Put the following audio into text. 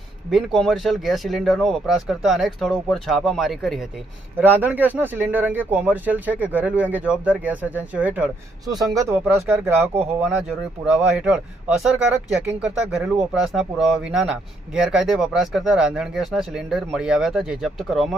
બિન commercial gas સિલિન્ડરનો વપરાશ કરતા અનેક સ્થળો ઉપર છાપામારી કરી હતી. રાંધણ ગેસના સિલિન્ડર અંગે કોમર્શિયલ છે કે ઘરેલું અંગે જવાબદાર ગેસ એજન્સીઓ હેઠળ સુસંગત વપરાશકાર ગ્રાહકો હોવાના જરૂરી પુરાવા હેઠળ અસરકારક ચેકિંગ કરતા ઘરેલું વપરાશના પુરાવા વિનાના ગેરકાયદે વપરાશ કરતા રાંધણ ગેસના સિલિન્ડર મળી આવ્યા હતા, જે જપ્ત કરવામાં.